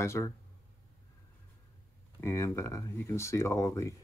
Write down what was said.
And you can see all of the